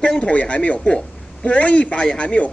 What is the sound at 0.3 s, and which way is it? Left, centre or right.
A man's voice, left.